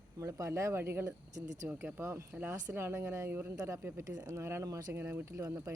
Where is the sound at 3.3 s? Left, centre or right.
Right.